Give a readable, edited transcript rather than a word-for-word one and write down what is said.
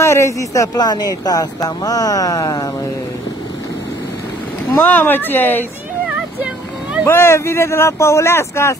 Mai rezistă planeta asta, mamă! Mamă, ce e aici? Bă, vine de la Pauleasca.